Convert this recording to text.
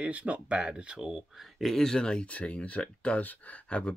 It's not bad at all. It is an 18, so it does have a